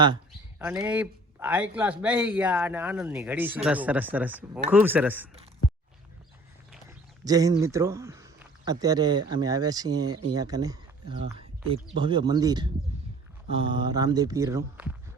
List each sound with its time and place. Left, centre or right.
0.6 s a man's voice: centre
6.8 s a man's voice: centre